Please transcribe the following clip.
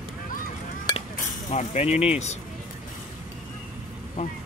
Come on, bend your knees. Come on.